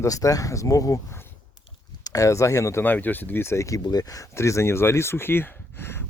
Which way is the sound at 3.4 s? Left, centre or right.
Left.